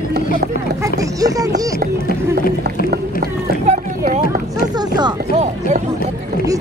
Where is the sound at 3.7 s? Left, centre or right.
Right.